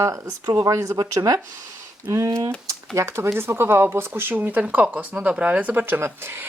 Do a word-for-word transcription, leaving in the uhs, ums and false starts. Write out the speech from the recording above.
Spróbowanie zobaczymy. Mm, jak to będzie smakowało, bo skusił mi ten kokos. No dobra, ale zobaczymy.